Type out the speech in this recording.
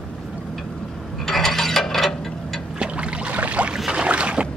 (no speech)